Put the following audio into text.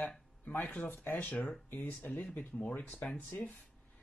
Microsoft Azure is a little bit more expensive.